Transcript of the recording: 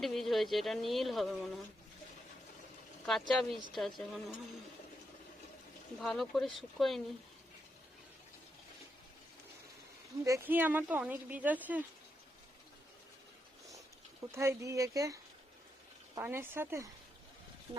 বীজ হয়েছে, এটা নীল হবে মনে হয়, কাঁচা বীজটা আছে এখনো, ভালো করে শুকোয়নি। দেখি আমার তো অনেক বীজ আছে, কোথায় দিই একে? পানের সাথে।